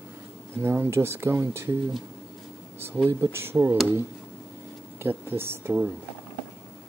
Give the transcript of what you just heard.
And now I'm just going to slowly but surely get this through.